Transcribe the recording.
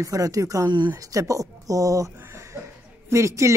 For at du kan steppe opp og virkelig.